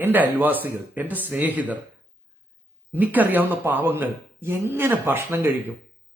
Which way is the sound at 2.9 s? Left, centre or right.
Right.